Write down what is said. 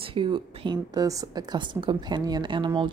To paint this custom companion animal.